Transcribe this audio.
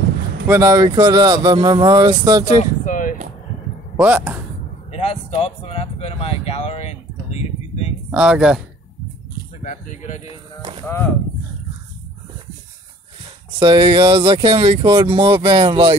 When I recorded at the memorial statue? So what? It has stopped, so I'm gonna have to go to my gallery and delete a few things. Okay. Like that'd be a good idea, you know? Oh. So you guys, I can record more than like